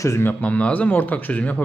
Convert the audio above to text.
Çözüm yapmam lazım. Ortak çözüm yapabilirim.